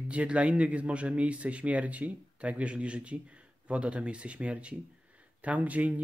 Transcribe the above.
Gdzie dla innych jest może miejsce śmierci, tak jak wierzyli Żydzi, woda to miejsce śmierci. Tam, gdzie inni